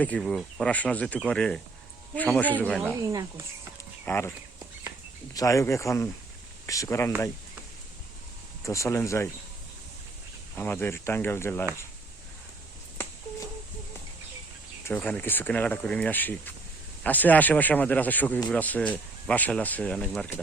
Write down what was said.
কি পড়াশোনা যেহেতু করে সময় সুযোগ হয় না। আর যাই হোক, এখন কিছু করার নাই, তো চলেন যাই আমাদের টাঙ্গাইল জেলায়। তো ওখানে কিছু কেনাকাটা করে নিয়ে আসি। আছে আশেপাশে আমাদের আছে সখীপুর আছে, বাসাইল আছে, অনেক মার্কেট।